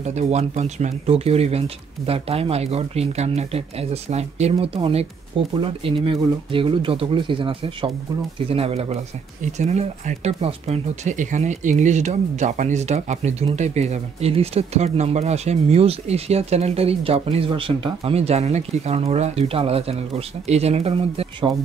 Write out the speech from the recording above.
One Punch Man, Tokyo Revenge, The Time I Got Reincarnated as a Slime এর মতো অনেক popular এনিমেগুলো, যেগুলো যতগুলো সিজন আছে সবগুলো সিজন অ্যাভেলেবল আছে। এই চ্যানেলের আরেকটা প্লাস পয়েন্ট হচ্ছে এখানে ইংলিশ ডাব, জাপানিজ ডাব আপনি দুটোটাই পেয়ে যাবেন। এই লিস্টের থার্ড নাম্বারে আসে মিউজ এশিয়া চ্যানেলটারই জাপানিজ ভার্সনটা। আমি জানি না কি কারণ ওরা দুইটা আলাদা চ্যানেল করছে। এই চ্যানেলটার মধ্যে সব